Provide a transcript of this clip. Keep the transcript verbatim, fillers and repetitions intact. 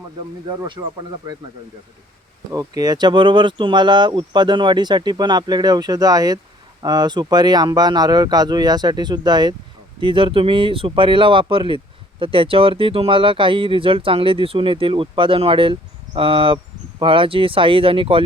मी दरवर्षी वापरण्याचा प्रयत्न करेन त्यासाठी. ओके, याच्याबरोबरच तुम्हाला उत्पादन वाढीसाठी पण आपल्याकडे औषधं आहेत. अ, सुपारी, आंबा, नारळ, काजू यासाठी सुद्धा आहेत. ती जर तुम्ही सुपारीला वापरलीत तर त्याच्यावरती तुम्हाला काही रिझल्ट चांगले दिसून येतील, उत्पादन वाढेल, अ, फळाची साईज आणि क्वालिटी.